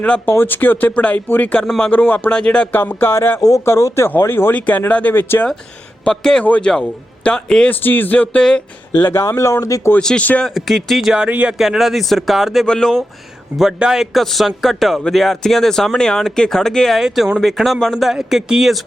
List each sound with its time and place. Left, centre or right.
0.3 s speech: left
2.7 s speech: left
4.9 s speech: centre
7.7 s speech: left
9.2 s speech: left
10.0 s speech: centre
11.1 s speech: centre
11.5 s speech: centre
13.6 s speech: centre